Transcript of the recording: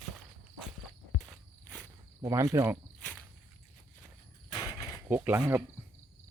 ประมาณพี่น้อง หกหลังครับ